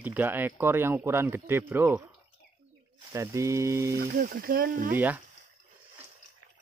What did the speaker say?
Tiga ekor yang ukuran gede, bro. Tadi beli ya.